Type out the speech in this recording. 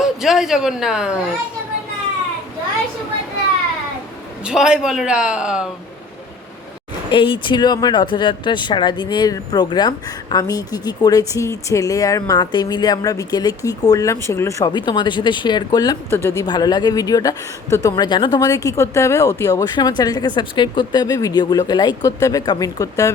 জয় জগন্নাথ, জয় জগন্নাথ, জয় সুভদ্রা, জয় বলরাম। এই ছিল আমার রথযাত্রার সারাদিনের প্রোগ্রাম। আমি কি কি করেছি, ছেলে আর মাতে মিলে আমরা বিকেলে কি করলাম, সেগুলো সবই তোমাদের সাথে শেয়ার করলাম। তো যদি ভালো লাগে ভিডিওটা, তো তোমরা জানো তোমাদের কি করতে হবে। অতি অবশ্যই আমার চ্যানেলটাকে সাবস্ক্রাইব করতে হবে, ভিডিওগুলোকে লাইক করতে হবে, কমেন্ট করতে হবে।